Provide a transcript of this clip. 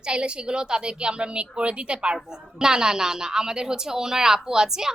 চাইলে সেগুলো তাদেরকে আমরা মেক করে দিতে পারবো। না না না না, আমাদের হচ্ছে ওনার আপু আছে।